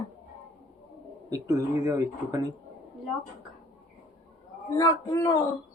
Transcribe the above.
একটু ধরিয়ে দাও একটুখানি। লখনৌ।